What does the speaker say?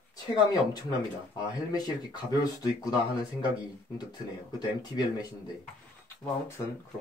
체감이 엄청납니다. 아, 헬멧이 이렇게 가벼울 수도 있구나 하는 생각이 문득 드네요. 그것도 MTB 헬멧인데. 뭐 아무튼.